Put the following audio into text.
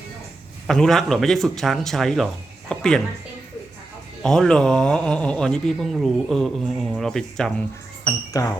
อนุรักษ์เหรอไม่ใช่ฝึกช้างใช้เหรอเขาเปลี่ยน มันเป็นฝึกค่ะเขาเปลี่ยน อ๋อเหรออ๋ออ๋ออ๋อนี่พี่เพิ่งรู้เออเออเออเราไปจำอันเก่า